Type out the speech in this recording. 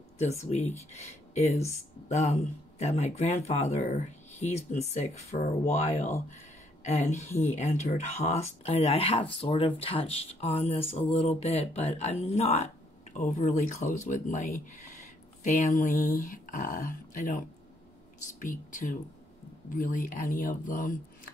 This week is that my grandfather, he's been sick for a while, and he entered hospital. And I have sort of touched on this a little bit, but I'm not overly close with my family. I don't speak to really any of them.